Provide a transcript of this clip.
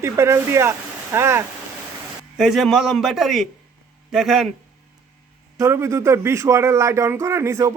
Panel দিয়া। হ্যাঁ, এই যে মলম ব্যাটারি দেখেন, সৌরবিদ্যুতের 20 ওয়াটের লাইট অন করা, নিচে।